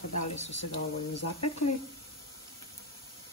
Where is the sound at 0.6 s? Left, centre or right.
Left.